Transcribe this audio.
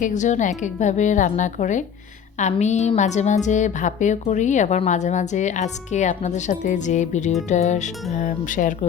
একজন এক একভাবে রান্না করে। আমি মাঝে মাঝে ভাপেও করি, আবার মাঝে মাঝে আজকে আপনাদের সাথে যে ভিডিওটা শেয়ার।